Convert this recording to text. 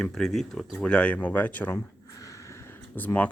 Всім привіт! От гуляємо вечором з Максом.